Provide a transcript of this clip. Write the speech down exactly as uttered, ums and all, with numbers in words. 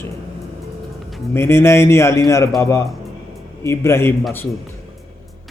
মেনে নেয়নি আলিনার বাবা ইব্রাহিম মাসুদ।